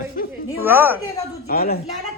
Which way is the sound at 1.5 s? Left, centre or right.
Left.